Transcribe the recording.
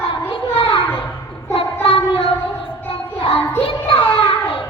परमेश्वर आहे. सत्ता मिळवणे हेच त्यांचे अंतिम ध्येय आहे.